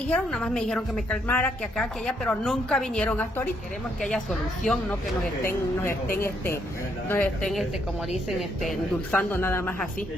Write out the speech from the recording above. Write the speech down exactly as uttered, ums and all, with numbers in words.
Dijeron, nada más me dijeron que me calmara, que acá, que allá, pero nunca vinieron hasta ahorita. Queremos que haya solución, no que nos estén, nos estén, este, nos estén, este, como dicen, este, endulzando nada más así.